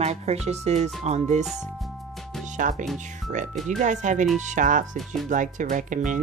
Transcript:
My purchases on this shopping trip. If you guys have any shops that you'd like to recommend